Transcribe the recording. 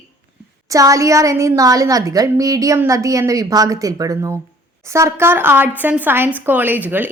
ചാലിയാർ എന്നീ 4 നദികൾ മീഡിയം നദി എന്ന വിഭാഗത്തിൽപ്പെടുന്നു. സർക്കാർ arts and science കോളേജുകൾ.